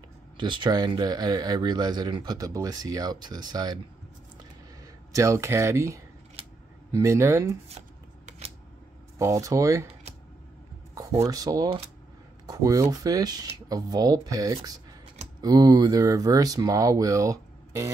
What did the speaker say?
Just trying to, I realized I didn't put the Blissey out to the side. Delcatty, Minun, Baltoy, Corsola, Qwilfish, a Vulpix, ooh, the reverse Mawile,